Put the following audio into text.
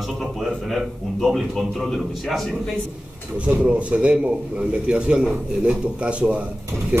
Nosotros poder tener un doble control de lo que se hace. Nosotros cedemos la investigación en estos casos a